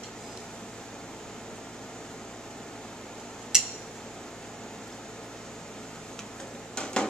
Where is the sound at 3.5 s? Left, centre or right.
Centre.